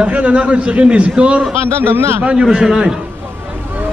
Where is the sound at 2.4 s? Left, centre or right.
Centre.